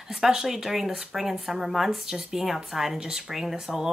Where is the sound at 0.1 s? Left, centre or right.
Centre.